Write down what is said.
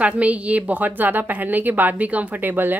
साथ में ये बहुत ज़्यादा पहनने के बाद भी कंफर्टेबल है।